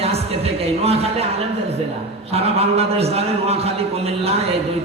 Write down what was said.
আজকে থেকে নোয়াখালী আলেমদের জেলা, সারা বাংলাদেশ জানে নোয়াখালী, কুমিল্লা এই দুই।